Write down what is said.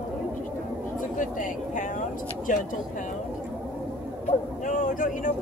It's a good thing. Pound. Gentle pound. No, don't you know?